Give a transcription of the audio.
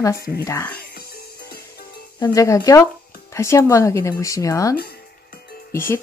남았습니다. 현재 가격 다시 한번 확인해 보시면